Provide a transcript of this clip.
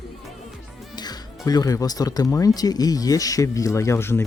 Кольори в асортименті і є ще біла. Я вже не